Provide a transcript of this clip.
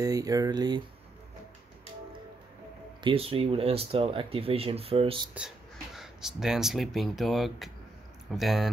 Early. PS3 will install Activision first, then Sleeping Dog, then.